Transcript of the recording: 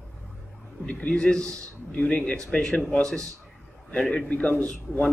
Decreases during expansion process and it becomes 1.